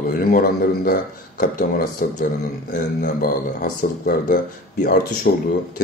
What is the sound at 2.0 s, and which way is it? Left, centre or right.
Speech, left.